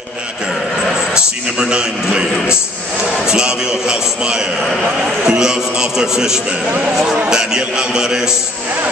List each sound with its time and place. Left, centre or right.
1.1 s a man's voice: centre
3.3 s a sound: centre
7.2 s a man's voice: centre